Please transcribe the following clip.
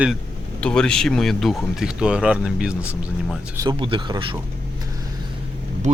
Товариші мої духом, ті, хто аграрним бізнесом займається, все буде хорошо.